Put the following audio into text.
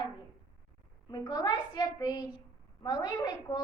Миколай Святий, Малий Микола.